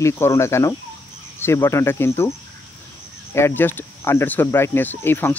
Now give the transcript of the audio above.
Click করো না কেন, সেই বাটনটা কিন্তু adjust underscore brightness এই ফাংশন।